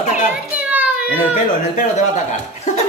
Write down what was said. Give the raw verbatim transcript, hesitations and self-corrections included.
Atacar. En el pelo, en el pelo te va a atacar.